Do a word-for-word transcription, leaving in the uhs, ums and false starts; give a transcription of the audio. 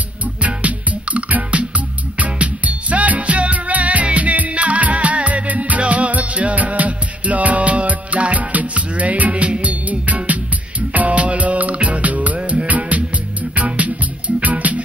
Such a rainy night in Georgia, Lord, like it's raining all over the world.